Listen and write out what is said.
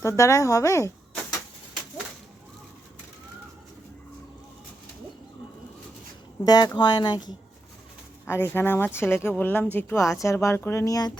তোর দ্বারাই হবে? দেখ হয় নাকি। আর এখানে আমার ছেলেকে বললাম যে একটু আচার বার করে নিয়ে আয়।